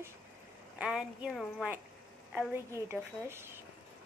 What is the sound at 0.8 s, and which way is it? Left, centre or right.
A woman's voice, centre.